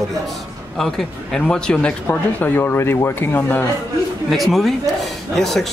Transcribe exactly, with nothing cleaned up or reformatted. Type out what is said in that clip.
Audience. Okay. And what's your next project? Are you already working on the next movie? Yes, actually.